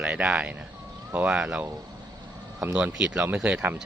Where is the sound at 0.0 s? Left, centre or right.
Centre.